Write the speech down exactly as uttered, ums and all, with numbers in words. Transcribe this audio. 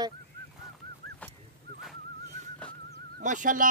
माशाल्लाह।